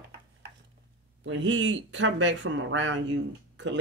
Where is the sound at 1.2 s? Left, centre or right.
Right.